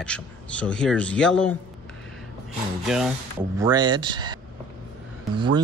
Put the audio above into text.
them. So here's yellow. Here we go. Red, green.